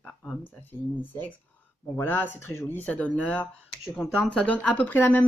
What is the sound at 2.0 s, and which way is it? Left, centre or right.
Speech, left.